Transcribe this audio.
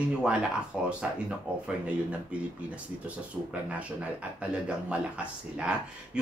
Naniniwala ako sa ino-offer ngayon ng Pilipinas dito sa Supranational at talagang malakas sila.